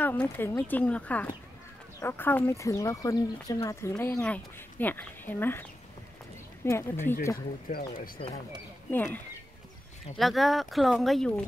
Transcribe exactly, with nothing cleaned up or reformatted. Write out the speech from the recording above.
เข้าไม่ถึงไม่จริงหรอกค่ะ เราเข้าไม่ถึงแล้วคนจะมาถึงได้ยังไง เนี่ยเห็นไหมเนี่ยก็ที่จะ Hotel restaurant. เนี่ย แล้วก็คลองก็อยู่